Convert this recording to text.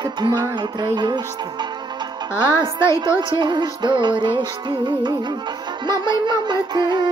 Cât mai trăiește, asta-i tot ce-și dorește. Mama-i mamă.